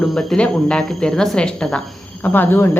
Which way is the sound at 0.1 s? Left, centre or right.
Centre.